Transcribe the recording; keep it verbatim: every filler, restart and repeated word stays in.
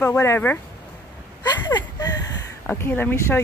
But whatever. Okay, let me show you.